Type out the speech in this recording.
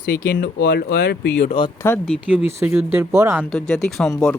Second world war period, অর্থাৎ দ্বিতীয় বিশ্বযুদ্ধের পর আন্তর্জাতিক সম্পর্ক।